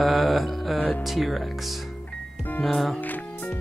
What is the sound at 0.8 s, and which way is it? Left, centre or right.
Speech, left.